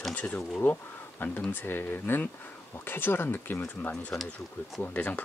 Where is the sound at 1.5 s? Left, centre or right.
Left.